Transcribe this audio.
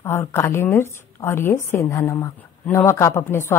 और काली मिर्च और ये सेंधा नमक। नमक आप अपने स्वाद।